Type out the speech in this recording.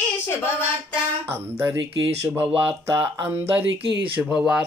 శుభవార్త. అందరికీ శుభవార్త, అందరికీ శుభవార్త.